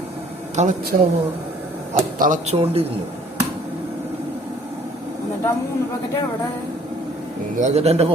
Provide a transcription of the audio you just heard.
തളച്ചാവോ? ആ തളച്ചോണ്ടിരുന്നു. എന്നിട്ട് ആ 3 പാക്കറ്റ് എവിടെ? 3 പാക്കറ്റ് എന്റെ.